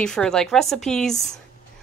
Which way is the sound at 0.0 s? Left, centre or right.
Centre.